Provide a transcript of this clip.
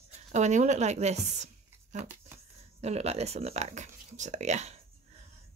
Oh, and they all look like this. Oh, they all look like this on the back. So yeah.